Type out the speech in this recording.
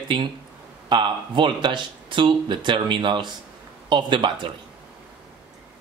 A voltage to the terminals of the battery.